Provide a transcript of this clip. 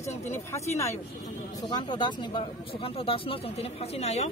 Chwng tini phasi naio. Sukanto Das no chwng tini phasi naio.